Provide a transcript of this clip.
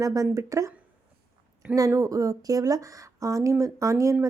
ಬಂದುಬಿಟ್ರೆ ನಾನು ಕೇವಲ ಆನಿಯನ್.